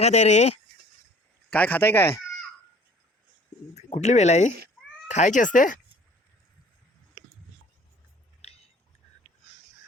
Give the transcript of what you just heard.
खाताय रे? काय खाताय काय? कुठली वेल आहे ही? खायची असते?